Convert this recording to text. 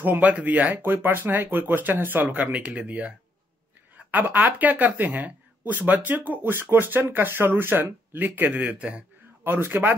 Homework दिया है, कोई प्रश्न है, कोई क्वेश्चन है, सॉल्व करने के लिए दिया है। अब आप क्या करते हैं, उस बच्चे को उस क्वेश्चन का सॉल्यूशन लिख के दे देते हैं और उसके बाद।